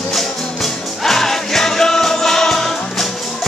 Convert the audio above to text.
I can't go on.